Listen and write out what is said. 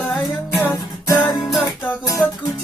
Bayangnya dari mata kau buatku.